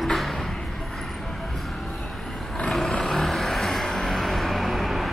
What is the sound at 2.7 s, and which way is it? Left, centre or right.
Vehicle, centre.